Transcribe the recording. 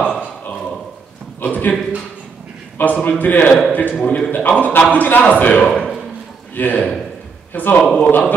어떻게 말씀을 드려야 될지 모르겠는데 아무튼 나쁘진 않았어요. 예. 해서 뭐 나름대로.